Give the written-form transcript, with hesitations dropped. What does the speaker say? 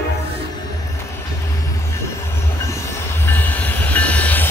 (no speech)